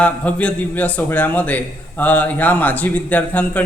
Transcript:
भव्य दिव्य सोहळ्यामध्ये ह्या माजी विद्यार्थ्यांकडे.